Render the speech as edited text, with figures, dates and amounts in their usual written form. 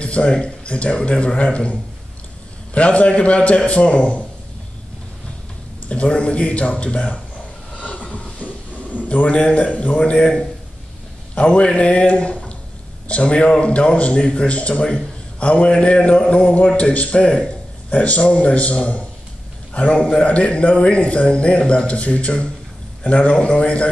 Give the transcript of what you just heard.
To think that that would ever happen. But I think about that funnel that Vernon McGee talked about. Going in, I went in, some of y'all, Don's a new Christian, some of you, I went in not knowing what to expect. That song they sung. I don't know, I didn't know anything then about the future, and I don't know anything.